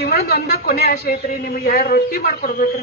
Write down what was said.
ಜೀವನದ ಒಂದ ಕೊನೆ ಆಸೆ ಐತ್ರಿ, ನಿಮ್ಗೆ ಎರಡು ರೊಟ್ಟಿ ಮಾಡ್ಕೊಡ್ಬೇಕ್ರಿ.